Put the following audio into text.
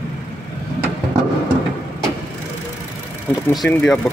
Untuk mesin dia